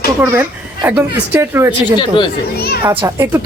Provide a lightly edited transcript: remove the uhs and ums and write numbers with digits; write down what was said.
করবেন, একদম স্ট্রেট রয়েছে কিন্তু। রয়েছে। আচ্ছা, একটু।